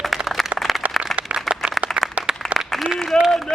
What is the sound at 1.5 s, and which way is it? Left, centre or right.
Applause, centre.